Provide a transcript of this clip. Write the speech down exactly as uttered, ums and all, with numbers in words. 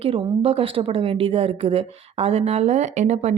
ரொம்ப கஷ்டப்பட வேண்டியதாக இருக்குது. அதனால் என்ன பண்ண.